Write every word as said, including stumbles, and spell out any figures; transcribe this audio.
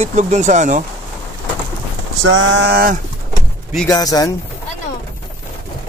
Itlog doon sa ano? Sa bigasan. Ano?